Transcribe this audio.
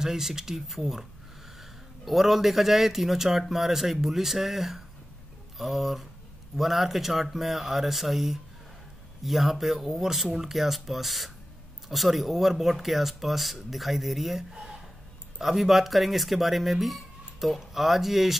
64। Overall देखा जाए तीनों चार्ट में RSI bullish है और 1 आवर के चार्ट में RSI यहाँ पे ओवरसोल्ड के आसपास, सॉरी ओवरबॉट के आसपास दिखाई दे रही है। अभी बात करेंगे इसके बारे में भी। तो आज ये